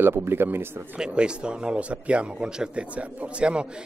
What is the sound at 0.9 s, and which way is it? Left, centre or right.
A man's voice, centre.